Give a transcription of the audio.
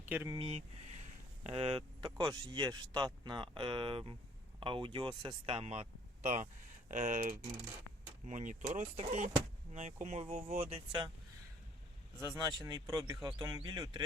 Кермі. Також є штатна аудіосистема та монітор ось такий, на якому виводиться. Зазначений пробіг автомобілю.